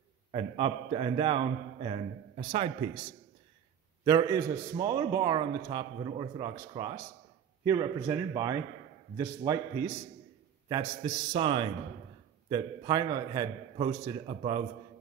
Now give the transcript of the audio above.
an up and down and a side piece. There is a smaller bar on the top of an Orthodox cross, here represented by this light piece. That's the sign that Pilate had posted above.